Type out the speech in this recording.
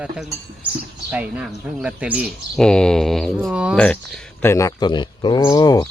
ทั้งใต้น้ำทั้งลอตเตอรี่ อืมได้หนักตัวนี้ โอ้